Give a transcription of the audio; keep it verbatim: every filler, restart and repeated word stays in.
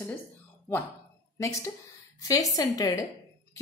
Is one. Next, face centered.